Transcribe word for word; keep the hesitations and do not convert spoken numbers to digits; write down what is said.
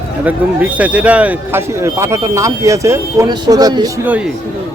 এটা একদম big size. এটা খাসি পাঠাটার নাম কি আছে, কোন প্রজাতি? শিরোহী।